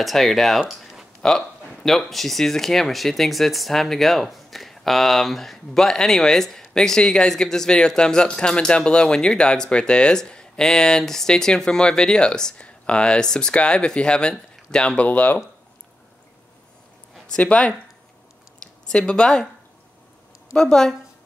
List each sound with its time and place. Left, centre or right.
0.0 s speech: centre
15.0 s speech: left
17.4 s speech: left
18.6 s a sound: centre
20.5 s speech: centre